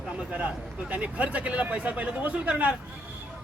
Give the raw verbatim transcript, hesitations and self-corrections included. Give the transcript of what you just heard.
कामं करा. तो त्यांनी खर्च केलेला पैसा पहिला तो वसूल करणार.